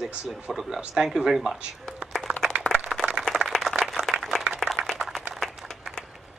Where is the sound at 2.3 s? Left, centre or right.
Right.